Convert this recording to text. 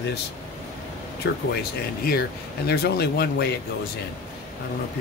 This turquoise end here, and there's only one way it goes in. I don't know if